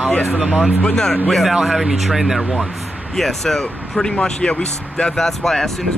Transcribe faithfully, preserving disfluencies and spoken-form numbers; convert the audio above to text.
Yeah. for the month. But no, no, yeah. Without having me train there once. Yeah, so pretty much, yeah, we that that's why as soon as